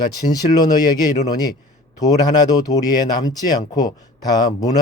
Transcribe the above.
진실로 너희에게 이르노니 돌 하나도 돌 위에 남지 않고 다 무너.